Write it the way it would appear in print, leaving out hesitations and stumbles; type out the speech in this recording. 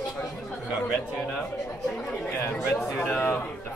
We got red tuna, and red tuna, the